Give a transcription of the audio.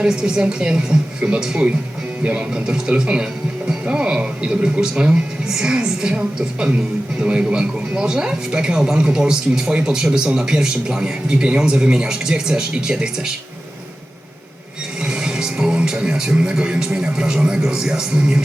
Jest już zamknięty. Chyba twój. Ja mam kantor w telefonie. O, i dobry kurs mają. Zazdro. To wpadnij do mojego banku. Może? W PKO Banku Polskim twoje potrzeby są na pierwszym planie i pieniądze wymieniasz gdzie chcesz i kiedy chcesz. Z połączenia ciemnego jęczmienia prażonego z jasnym.